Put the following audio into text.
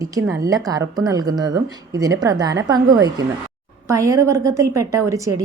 നല്ല കറുപ്പ് നൽകുന്നതും ഇതിന് പ്രധാന പങ്ക് വഹിക്കുന്നു. പയറുവർഗ്ഗത്തിൽപ്പെട്ട ഒരു ചെടി.